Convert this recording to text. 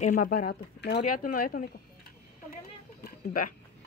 Es más barato. Mejor llévate uno de estos, Nico. Va.